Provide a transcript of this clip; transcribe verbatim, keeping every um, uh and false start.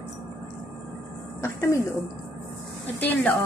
Bakit may loob? Ito yung loob.